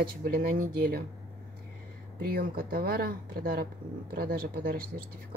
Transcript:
Были на неделю. Приемка товара, продажа подарочных сертификатов.